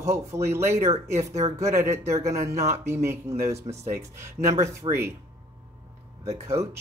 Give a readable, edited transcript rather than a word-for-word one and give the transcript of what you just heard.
Hopefully later, if they're good at it, they're going to not be making those mistakes. Number 3, the coach.